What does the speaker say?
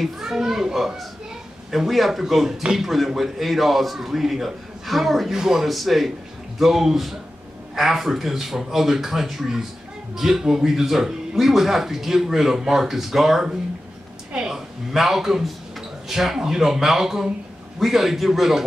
Fool us. And we have to go deeper than what ADOS is leading us. How are you going to say those Africans from other countries get what we deserve? We would have to get rid of Marcus Garvey, Malcolm, you know, Malcolm. We got to get rid of